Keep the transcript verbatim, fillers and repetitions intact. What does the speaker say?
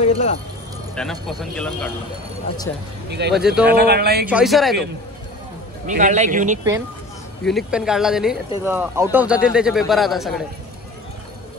घेतलं का? त्यानंच पसंत केलं आणि काढलं. अच्छा, म्हणजे तो त्यानं काढला एक चॉईसर आहे तो. मी काढला एक unique pen. Unique pen काढला त्यांनी. ते आउट ऑफ जातील त्याचे पेपर आता सगळे.